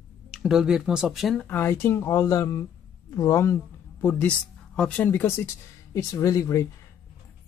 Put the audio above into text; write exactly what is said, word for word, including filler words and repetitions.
Dolby Atmos option. I think all the ROM put this option because it's it's really great.